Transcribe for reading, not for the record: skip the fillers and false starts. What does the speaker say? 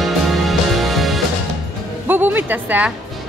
Bobo, mit teszel?